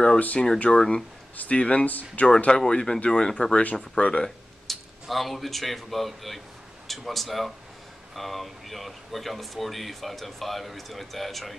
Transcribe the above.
We are with senior Jordan Stephens. Jordan, talk about what you've been doing in preparation for Pro Day. We've been training for about like 2 months now. Working on the 40, 5-10-5, everything like that, trying to